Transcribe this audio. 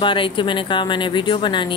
आ रही थी, मैंने कहा मैंने वीडियो बनानी।